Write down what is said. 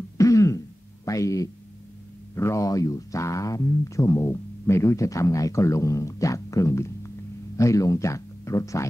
ไป รออยู่3 ชั่วโมงไม่รู้จะทำไงก็ลงจากเครื่องบิน ลงจากรถไฟ